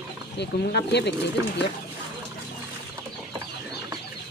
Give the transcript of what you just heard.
Ces kuv mus nqa phiab pem tsev tuaj ntiav.